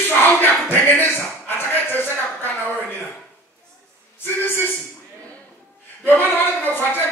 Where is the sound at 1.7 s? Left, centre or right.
Left.